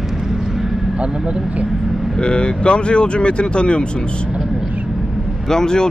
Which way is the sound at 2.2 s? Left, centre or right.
Left.